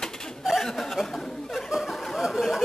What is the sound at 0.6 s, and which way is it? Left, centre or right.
Chuckle, centre.